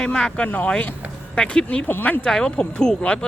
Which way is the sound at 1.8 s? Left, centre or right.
Left.